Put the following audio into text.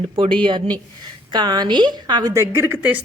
పొడి అన్నీ. కానీ అవి దగ్గరికి తెస్తే.